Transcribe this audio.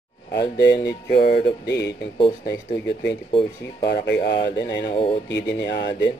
Alden Richards update, yung post na Studio 24C para kay Alden, ay ng OOTD ni Alden.